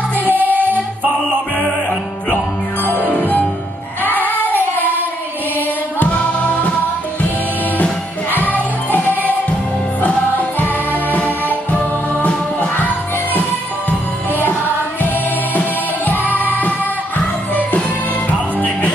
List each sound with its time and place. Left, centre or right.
0.2 s music: right
2.8 s music: left
5.9 s music: left
8.3 s music: left
10.0 s music: left
16.1 s music: left